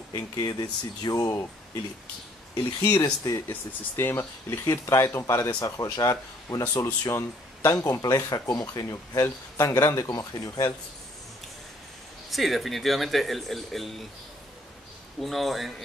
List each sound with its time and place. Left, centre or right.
0.1 s speech: left
2.8 s speech: left
3.4 s speech: left
5.6 s speech: left
12.3 s speech: centre
15.1 s speech: centre